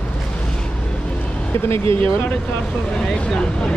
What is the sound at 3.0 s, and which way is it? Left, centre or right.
Speech, centre.